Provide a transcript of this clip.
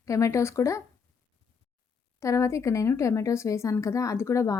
Tomatoes కూడా తర్వాత ఇక్కడ నేను టమాటోస్ వేసాను కదా, అది కూడా బాగా.